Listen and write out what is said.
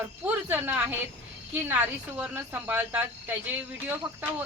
भरपूर जण आहेत की नारी सुवर्ण सांभाळतात, त्याचे व्हिडिओ फक्त.